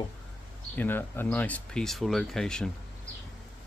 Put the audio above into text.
In a nice peaceful location.